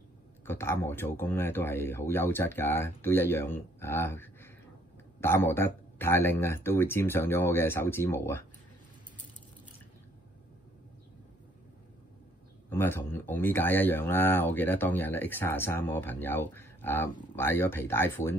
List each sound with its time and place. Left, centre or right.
0.5 s speech: centre
12.6 s speech: centre